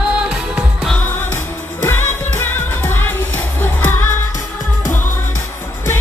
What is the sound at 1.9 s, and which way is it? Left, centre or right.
Music of asia, left.